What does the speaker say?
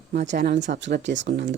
మా ఛానల్ని సబ్స్క్రైబ్ చేసుకున్నందుకు.